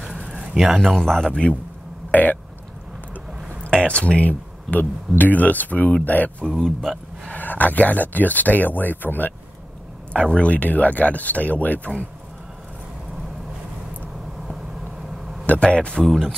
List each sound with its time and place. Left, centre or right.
0.7 s speech: centre
2.0 s burping: left
3.6 s speech: left
6.6 s speech: centre
7.3 s speech: left
10.1 s speech: left
14.5 s vehicle: centre
15.6 s a man's voice: centre
16.0 s speech: centre